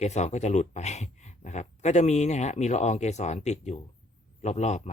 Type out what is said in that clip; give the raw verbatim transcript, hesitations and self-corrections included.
กสรก็จะหลุดไปนะครับ ก็จะมีเนี่ยฮะมีละอองเกสรติดอยู่ รอบๆมา